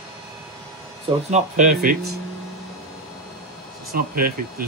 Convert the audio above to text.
So it's not perfect. It's not perfect.